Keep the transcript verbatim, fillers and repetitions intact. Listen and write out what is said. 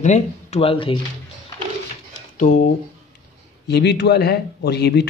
कितने ट्वेल्व थे, तो ये भी ट्वेल्व है और ये भी।